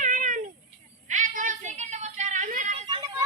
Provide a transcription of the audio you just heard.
আর আমি।